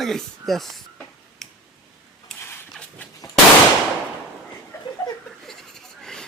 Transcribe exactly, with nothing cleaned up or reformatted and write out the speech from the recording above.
Yes.